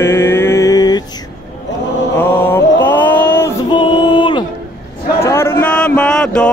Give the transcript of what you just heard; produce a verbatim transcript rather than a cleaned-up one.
Być. O, pozwól, czarna Madonna.